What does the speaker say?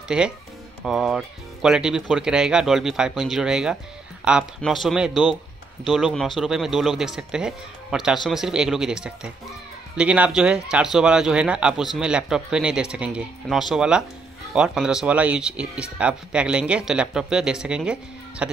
हैं और क्वालिटी भी 4K रहेगा, डॉल्बी 5.0 रहेगा। आप 900 में दो लोग, 900 रुपये में दो लोग देख सकते हैं और 400 में सिर्फ एक लोग ही देख सकते हैं। लेकिन आप जो है 400 वाला जो है ना, आप उसमें लैपटॉप पे नहीं देख सकेंगे। 900 वाला और 1500 वाला यूज आप पैक लेंगे तो लैपटॉप पे देख सकेंगे। साथ ही।